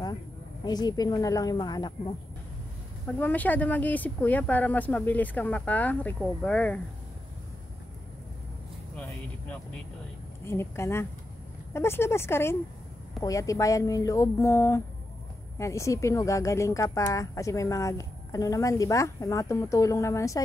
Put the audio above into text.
Isipin mo na lang yung mga anak mo. Huwag mo masyado mag-iisip, kuya, para mas mabilis kang maka-recover. Nainip na ako dito eh. Inip ka na. Labas-labas ka rin. Kuya, tibayan mo yung loob mo. Yan, isipin mo, gagaling ka pa. Kasi may mga, ano naman, di ba? May mga tumutulong naman sa